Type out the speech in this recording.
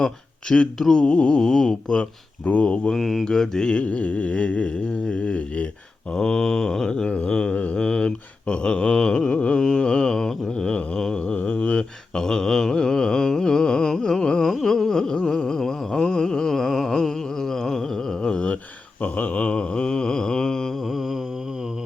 చిద్రూప బ్రోవంగదే. ఆ ఆ ఆ.